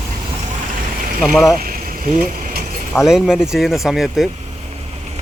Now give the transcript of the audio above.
നമ്മളെ ഈ അലൈൻമെൻറ്റ് ചെയ്യുന്ന സമയത്ത്.